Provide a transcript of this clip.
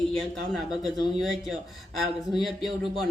အရမ်းကောင်းတာပေါ့။ ကန်စွန်းရွက်ကြော် ကန်စွန်းရွက်ပြုတ်တို့ပေါ့။